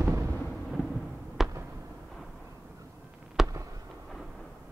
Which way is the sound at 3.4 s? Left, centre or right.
Right.